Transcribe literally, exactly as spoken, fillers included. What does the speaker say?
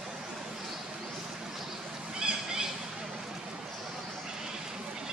(no speech)